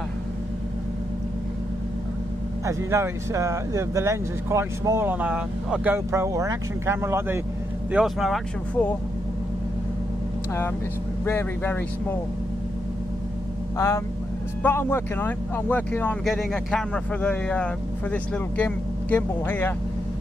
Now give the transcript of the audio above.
As you know, it's the lens is quite small on a GoPro or an action camera like the Osmo Action 4. It's very, very small. But I'm working on it. I'm working on getting a camera for this little gimbal here.